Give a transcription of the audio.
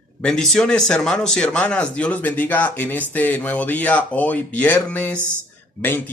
Bendiciones, hermanos y hermanas, Dios los bendiga en este nuevo día, hoy viernes 20.